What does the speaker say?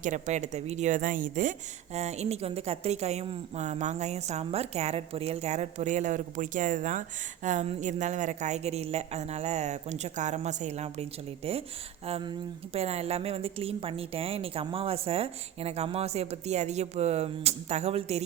சமைக்கிறப்ப எடுத்த வீடியோ தான் இது. இன்றைக்கி வந்து கத்திரிக்காயும் மாங்காயும் சாம்பார், கேரட் பொரியல். கேரட் பொரியல் அவருக்கு பிடிக்காது தான், இருந்தாலும் வேறு காய்கறி இல்லை, அதனால் கொஞ்சம் காரமாக செய்யலாம் அப்படின்னு சொல்லிட்டு இப்போ நான் எல்லாமே வந்து க்ளீன் பண்ணிட்டேன். இன்றைக்கி அமாவாசை. எனக்கு அமாவாசையை பற்றி அதிக தகவல் தெரியும்.